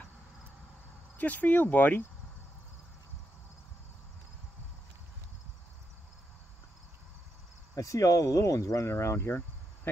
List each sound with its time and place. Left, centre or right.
1.1 s speech: left
7.7 s speech: left
8.8 s speech: left